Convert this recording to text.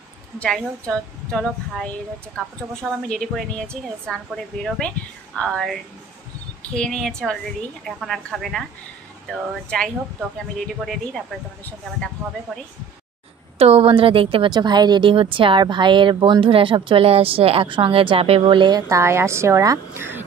যাই হোক, চলো ভাইয়ের হচ্ছে কাপড় চোপড় সব আমি রেডি করে নিয়েছি, স্নান করে বেরোবে। আর খেয়ে নিয়েছে অলরেডি, এখন আর খাবে না। তো যাই হোক, তোকে আমি রেডি করে দিই, তারপরে তোমাদের সঙ্গে আবার দেখা হবে পরে। তো বন্ধুরা দেখতে পাচ্ছ ভাই রেডি হচ্ছে, আর ভাইয়ের বন্ধুরা সব চলে আসে, একসঙ্গে যাবে বলে তাই আসছে ওরা।